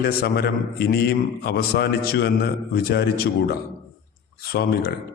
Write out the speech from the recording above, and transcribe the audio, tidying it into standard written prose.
സമരം ഇനിയും അവസാനിച്ചു എന്ന് വിചാരിച്ചുകൂടാ. സ്വാമികൾ.